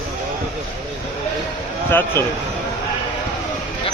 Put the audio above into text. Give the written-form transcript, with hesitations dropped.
700 રૂપિયા.